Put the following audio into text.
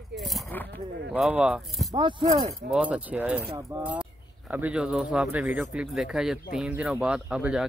वाह वाह, बस। बहुत अच्छे आए। अभी जो दोस्तों आपने वीडियो क्लिप देखा है, ये 3 दिनों बाद अब जा।